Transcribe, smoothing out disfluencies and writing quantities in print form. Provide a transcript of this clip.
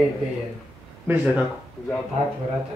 Misliš da je tako? Tako, brate.